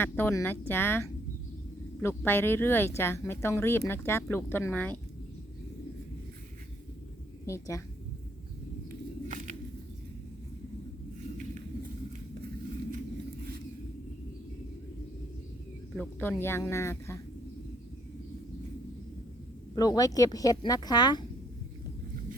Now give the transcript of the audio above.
ต้นนะจ๊ะ ปลูกไปเรื่อยๆจ้ะไม่ต้องรีบนะจ๊ะปลูกต้นไม้ นี่จ้ะ ปลูกต้นยางนาค่ะ ปลูกไว้เก็บเห็ดนะคะ